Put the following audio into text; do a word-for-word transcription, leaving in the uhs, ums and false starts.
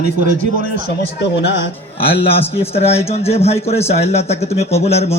করে জীবনের সমস্ত গুনাহ আল্লাহ, আজকে ইফতারের আয়োজন যে ভাই করেছে, আল্লাহ তাকে তুমি কবুল আর।